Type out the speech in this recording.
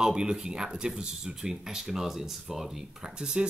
I'll be looking at the differences between Ashkenazi and Sephardi practices.